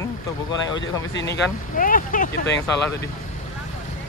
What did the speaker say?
Tuh buku naik ojek sampai sini kan. Kita yang salah tadi.